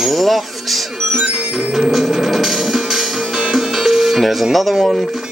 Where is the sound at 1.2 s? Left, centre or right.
Centre.